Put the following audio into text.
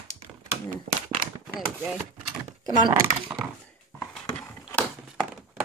There we go. Come on.